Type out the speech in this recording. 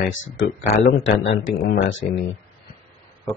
Guys, untuk kalung dan anting emas ini.